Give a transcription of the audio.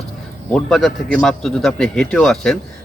Board বাজার থেকে মাত্র যদি আপনি হেঁটেও আসেন।